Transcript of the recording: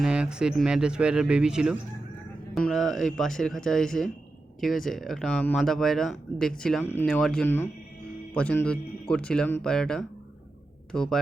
এক সেট ম্যাড্রাস পায়রার বেবি ছিল। আমরা এই পাশের খাঁচায় এসে, ঠিক আছে, একটা মাদা পায়রা দেখছিলাম নেওয়ার জন্য, পছন্দ করছিলাম পায়রাটা। তো।